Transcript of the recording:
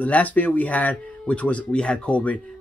The last video we had, which was we had COVID.